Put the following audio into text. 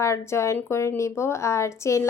Join করে নিব। আর chain.